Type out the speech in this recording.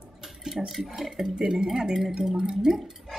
Elastic ඇද්දේ නැහැ, අදින්න නැතුව මහන්නේ.